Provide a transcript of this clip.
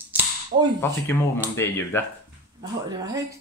Oj! Vad tycker mormor om det ljudet? Det var högt.